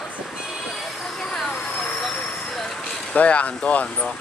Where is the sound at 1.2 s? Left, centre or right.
Centre.